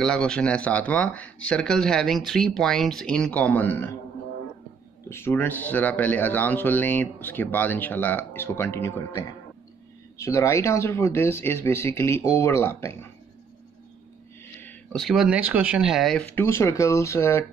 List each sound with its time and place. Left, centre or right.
0.0 s speech: centre
5.1 s speech: centre
14.6 s speech: centre